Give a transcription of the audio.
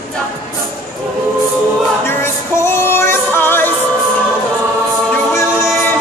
You're as cold as ice. You're willing.